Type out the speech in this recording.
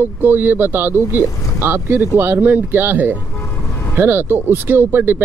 को ये बता दूं कि आपकी रिक्वायरमेंट क्या है, है ना, तो उसके ऊपर डिपेंड।